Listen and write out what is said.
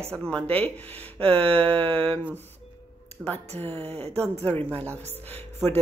On Monday. But don't worry, my loves, for the